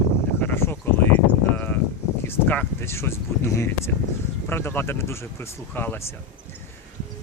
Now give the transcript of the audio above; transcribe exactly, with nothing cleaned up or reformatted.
Нехорошо, коли на кістках десь щось будується. Правда, влада не дуже прислухалася.